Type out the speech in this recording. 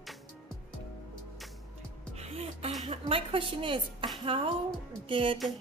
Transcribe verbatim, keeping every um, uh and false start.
My question is, how did